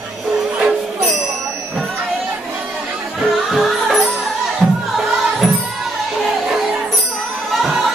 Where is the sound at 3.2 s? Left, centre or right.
Centre.